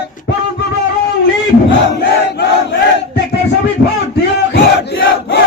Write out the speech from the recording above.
Paresh Barua long live! Long live, long live! Tractor চাবিত vote দিয়ক। Vote দিয়ক, vote.